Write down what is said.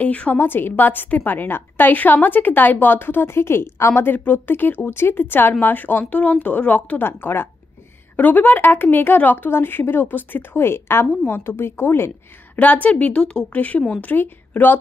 এই সমাজে বাঁচতে পারে না। তাই সামাজিক দায়বদ্ধতা থেকেই আমাদের প্রত্যেকের উচিত 4 মাস অন্তর অন্তর রক্তদান করা। রবিবার এক মেগা রক্তদান শিবিরে উপস্থিত হয়ে এমন মন্তব্য করলেন রাজ্যের বিদ্যুৎ ও কৃষি মন্ত্রী।